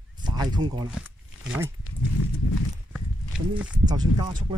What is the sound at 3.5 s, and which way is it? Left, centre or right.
Speech, centre.